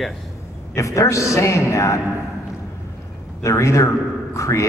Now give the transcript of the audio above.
Yes. If they're saying that, they're either creating